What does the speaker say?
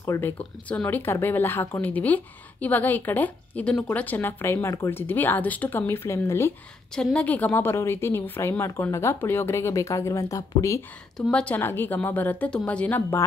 ಕೊಳ್ಬೇಕು. So ನೋಡಿ, ಕರಿಬೇವೆಲ್ಲ ಹಾಕ್ಕೊಂಡಿದ್ದೀವಿ. ಇವಾಗ ಈ ಕಡೆ ಇದನ್ನು ಕೂಡ ಚೆನ್ನಾಗಿ ಫ್ರೈ ಮಾಡ್ಕೊಳ್ತಿದ್ದೀವಿ. ಆದಷ್ಟು ಕಮ್ಮಿ ಫ್ಲೇಮ್ನಲ್ಲಿ ಚೆನ್ನಾಗಿ ಘಮ ಬರೋ ರೀತಿ ನೀವು ಫ್ರೈ ಮಾಡ್ಕೊಂಡಾಗ ಪುಳಿಯೋಗರೆಗೆ ಬೇಕಾಗಿರುವಂತಹ ಪುಡಿ ತುಂಬ ಚೆನ್ನಾಗಿ ಘಮ ಬರುತ್ತೆ, ತುಂಬ ಜನ.